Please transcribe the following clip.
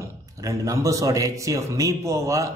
ரெண்டு நம்பர்ஸோட HCF மீப்போவா.